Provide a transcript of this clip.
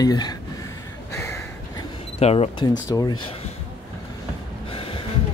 Yeah. They were up 10 stories.